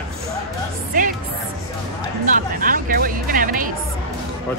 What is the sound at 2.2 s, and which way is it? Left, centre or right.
Speech, right.